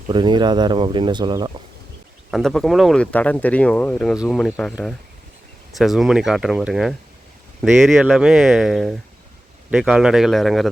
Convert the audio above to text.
ஒரு நீர் ஆதாரம் அப்படின்னு சொல்லலாம். அந்த பக்கமெல்லாம் உங்களுக்கு தடம் தெரியும். இருங்க ஜூம் பண்ணி பார்க்குறேன். சரி, ஜூம் பண்ணி காட்டுறேன் பாருங்க. இந்த ஏரியா எல்லாமே அப்படியே கால்நடைகள் இறங்குறது.